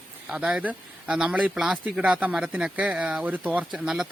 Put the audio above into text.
അതായത് നമ്മൾ ഈ പ്ലാസ്റ്റിക് ഇടാത്ത മരത്തിനൊക്കെ ഒരു തോർച്ച, നല്ല